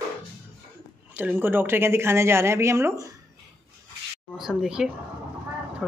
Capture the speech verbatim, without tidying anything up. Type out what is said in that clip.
चलो इनको डॉक्टर के यहाँ दिखाने जा रहे हैं अभी हम लोग। मौसम देखिए थोड़ा।